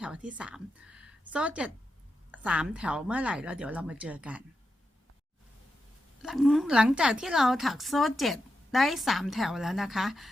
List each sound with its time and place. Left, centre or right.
0.0 s a woman's voice: centre
6.2 s a woman's voice: centre